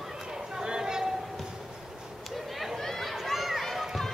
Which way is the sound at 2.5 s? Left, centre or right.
Centre.